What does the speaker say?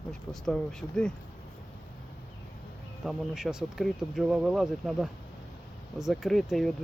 Ось поставив сюди. Там воно зараз відкрито, бджола вилазить, треба закрити і.